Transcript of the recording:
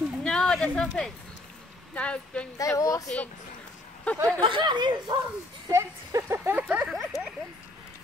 No, the sausage. Now it's going to They all walking. I can't hear the song.